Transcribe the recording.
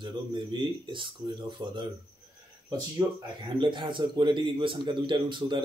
Zero may be square of other. पछि यो हामीलाई थाहा छ, क्वाड्रेटिक इक्वेसनका दुईटा रुट्स हुँदा।